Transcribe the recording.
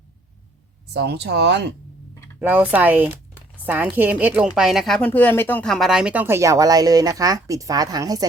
2 ช้อน เราใส่สาร KMS ลงไปนะคะ เพื่อนๆไม่ต้องทำอะไรไม่ต้องเขย่าอะไรเลยนะคะ ปิดฝาถังให้ส